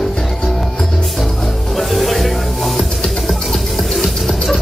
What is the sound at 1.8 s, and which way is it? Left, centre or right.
Music, centre.